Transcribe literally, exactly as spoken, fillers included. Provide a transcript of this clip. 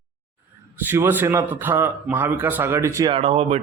शिवसेना तथा महाविकास आघाडीची आढावा बैठक.